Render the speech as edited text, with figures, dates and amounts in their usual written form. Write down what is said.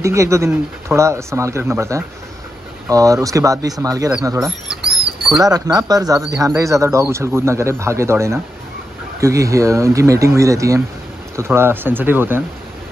Mating के एक दो दिन थोड़ा संभाल के रखना पड़ता है और उसके बाद भी संभाल के रखना, थोड़ा खुला रखना, पर ज़्यादा ध्यान रहे ज़्यादा डॉग उछल कूद ना करे, भागे दौड़े ना, क्योंकि उनकी मेटिंग हुई रहती है तो थोड़ा सेंसिटिव होते हैं।